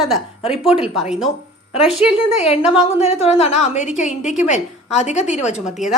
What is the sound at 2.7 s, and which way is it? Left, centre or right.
A woman's voice, left.